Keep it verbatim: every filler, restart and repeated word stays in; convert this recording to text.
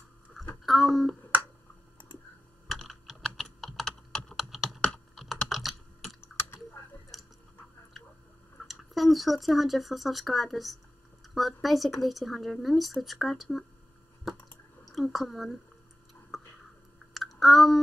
Um, thanks for two hundred for subscribers. Well, basically two hundred. Let me subscribe to my... Oh, come on. Um.